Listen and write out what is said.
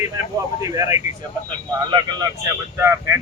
બહુ બધી વેરાયટી છે પતંગમાં, અલગ અલગ છે બધા.